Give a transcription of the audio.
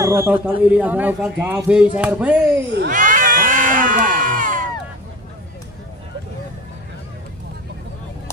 Roto kali ini akan melakukan Javi servis.